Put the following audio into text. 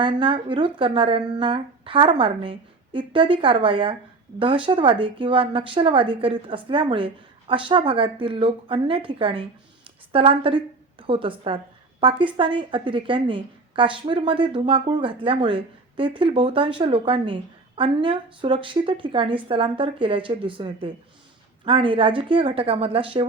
विरोध करणाऱ्यांना ठार मारणे इत्यादी कारवाया दहशतवादी किंवा नक्षलवादी करीत असल्यामुळे अशा भागातील लोक अन्य ठिकाणी स्थलांतरित होत असतात. पाकिस्तानी अतिरेक्यांनी काश्मीरमध्ये धुमाकूळ घातल्यामुळे तेथील बहुतांश लोकांनी अन्य सुरक्षित ठिकाणी स्थलांतर केल्याचे दिसून येते. आणि राजकीय घटकामधला शेवट.